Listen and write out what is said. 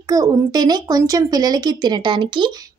ఉంటేనే కొంచెం పిల్లలకి తినటానికి.